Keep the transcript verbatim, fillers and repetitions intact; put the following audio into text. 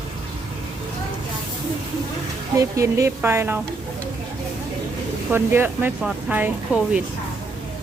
รีบกินรีบไปเรา คนเยอะไม่ปลอดภัยโควิด